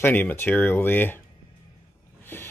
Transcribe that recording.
Plenty of material there.